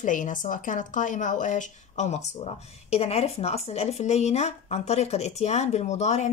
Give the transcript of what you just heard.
لينة سواء كانت قائمة أو إيش؟ أو مقصورة. إذا عرفنا أصل الألف اللينة عن طريق الإتيان بالمضارع.